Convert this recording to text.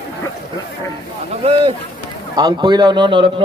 Ang puila no norokno.